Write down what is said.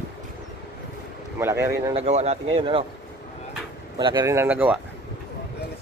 Malaki rin ang nagawa natin ngayon, ano? Malaki rin ang nagawa.